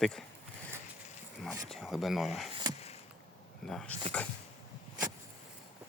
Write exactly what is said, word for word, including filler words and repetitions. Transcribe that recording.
Штик. Мабуть, глибиною. Да, штик.